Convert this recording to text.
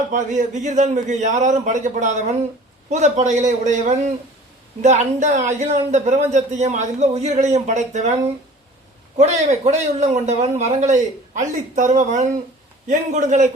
விகிர்தன் மிகு யாராரும் படைக்கப்படாதவன், பூதப்படைகளை உடையவன், இந்த அண்ட அகிலாண்ட பிரபஞ்சத்தையும் அதில் உள்ள உயிர்களையும் படைத்தவன், கொடையுள்ளம் கொண்டவன், வரங்களை அள்ளி தருபவன், என் குடுங்களை.